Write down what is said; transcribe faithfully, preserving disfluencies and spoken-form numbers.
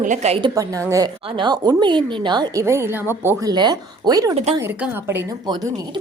கைது பண்ணாங்க. ஆனா உண்மை என்னன்னா இவன் இல்லாம போகல, உயிரோடு தான் இருக்கான் அப்படின்னு போதும் நீ.